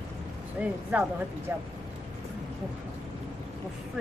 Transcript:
所以绕的会比较不好，不顺。